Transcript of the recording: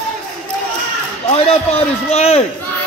Line up on his leg.